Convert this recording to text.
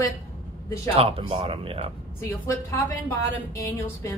Flip the shelves. Top and bottom, yeah. So you'll flip top and bottom, and you'll spin.